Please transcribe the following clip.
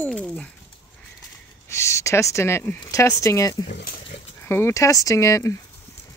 Ooh. Testing it, testing it. Oh, testing it.